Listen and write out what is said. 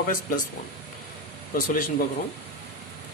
Of s plus 1. இப்போ solution பார்க்குறோம்.